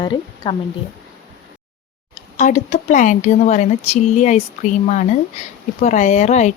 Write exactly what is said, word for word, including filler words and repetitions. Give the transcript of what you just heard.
Comment ചെയ്യുക. അടുത്ത plant എന്ന് പറയുന്നത് ചില്ലി ഐസ്ക്രീമാണ്. ഇപ്പോൾ റയറായിട്ട്.